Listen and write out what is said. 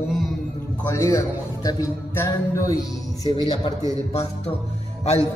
Un colega como que está pintando y se ve la parte del pasto. Al